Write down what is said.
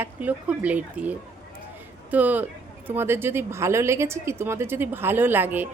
1 লক্ষ ব্লেড দিয়ে। তো তোমাদের যদি ভালো লেগেছে কি, তোমাদের যদি ভালো লাগে।